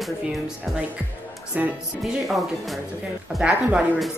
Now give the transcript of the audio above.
Perfumes. I like scents. These are all gift cards, okay? A Bath and Body Works.